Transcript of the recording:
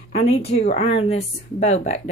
I need to iron this bow back